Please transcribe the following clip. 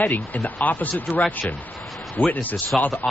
Heading in the opposite direction. Witnesses saw the